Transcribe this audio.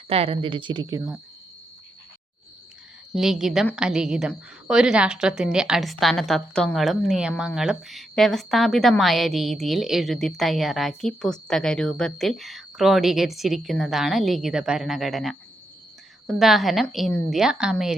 തരംതിരിച്ചിരിക്കുന്നു. ലിഖിതം, അലിഖിതം. ഒരു രാഷ്ട്രത്തിന്റെ അടിസ്ഥാന തത്ത്വങ്ങളും നിയമങ്ങളും വ്യവസ്ഥാപിതമായ രീതിയിൽ എഴുതി തയ്യാറാക്കി പുസ്തകരൂപത്തിൽ ക്രോഡീകരിച്ചിരിക്കുന്നതാണ് ലിഖിത ഭരണഘടന. ഉദാഹരണം: ഇന്ത്യ, അമേരിക്ക.